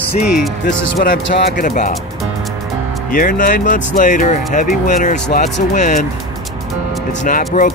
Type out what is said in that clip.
See, this is what I'm talking about. Year and 9 months later, heavy winters, lots of wind. It's not broken.